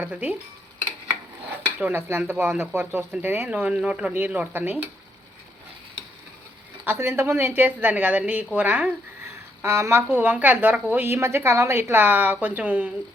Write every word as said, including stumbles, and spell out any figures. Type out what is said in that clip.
పడుతుంది. చూడండి అసలు ఎంత బాగుందో కూర, చూస్తుంటేనే నో నోట్లో నీళ్ళు పడుతున్నాయి. అసలు ఇంతకుముందు నేను చేసేదాన్ని కదండి ఈ కూర. మాకు వంకాయలు దొరకవు. ఈ మధ్య కాలంలో ఇట్లా కొంచెం.